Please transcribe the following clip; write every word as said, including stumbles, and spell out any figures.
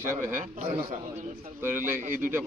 হিসাবে। হ্যাঁ, তাহলে এই দুইটা।